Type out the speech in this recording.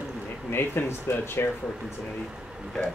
Nathan's the chair for Concinnity. Okay.